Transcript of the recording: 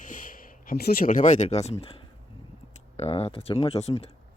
한번 수색을 해봐야 될 것 같습니다. 아, 정말 좋습니다.